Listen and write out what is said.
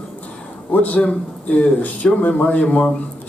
Отже, що ми маємо?